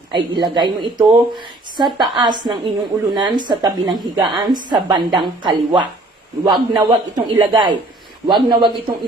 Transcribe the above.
Ay ilagay mo ito sa taas ng inyong ulunan sa tabi ng higaan sa bandang kaliwa. Huwag na huwag itong ilagay. Huwag na huwag itong